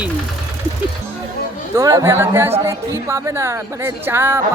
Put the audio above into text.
তোমরা মেলাতে আসলে কি পাবে না, মানে চা।